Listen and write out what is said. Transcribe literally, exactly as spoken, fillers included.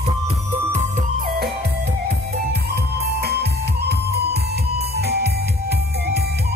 (no speech)